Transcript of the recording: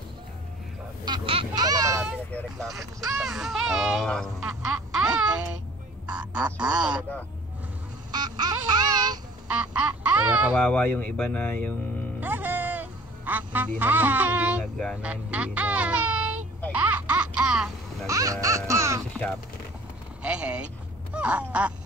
Sabi ko, pala marami nagreklamo sa isang yun. Oo. Hey. Talaga. Kaya kawawa yung iba na yung hindi nag ano, hindi na nag sa shop. Hey, hey.